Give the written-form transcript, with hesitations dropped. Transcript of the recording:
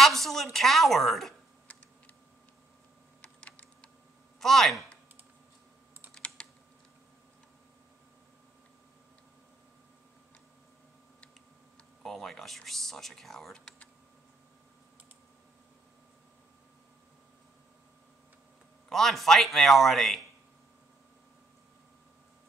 Absolute coward! Fine. Oh my gosh, you're such a coward. Come on, fight me already!